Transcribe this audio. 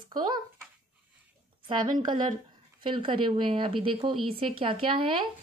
इसको 7 colour fill करे हुए हैं। अभी देखो ई से क्या क्या है।